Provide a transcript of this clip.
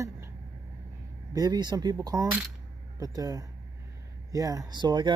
Bivvy, some people call them. But yeah, so I got